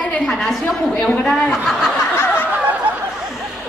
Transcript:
ในฐานะเชือกผูกเอวก็ได้